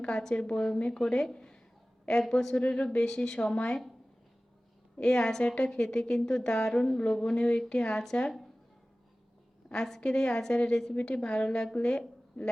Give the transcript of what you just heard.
কাচের বয়মে করে এক বছরেরও বেশি সময়। এই আচারটা খেতে কিন্তু দারুণ লোভনীয় একটি আচার। আজকের এই আচারের রেসিপিটি ভালো লাগলে।